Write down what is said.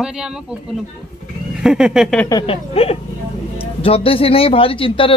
ଆମ ପୁପୁନୁ ପୁଅ। ଯଦି ସେ ନେଇ ଭାରି ଚିନ୍ତାରେ।